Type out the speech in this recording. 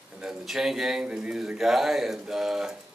And then the Chain Gang, they needed a guy, and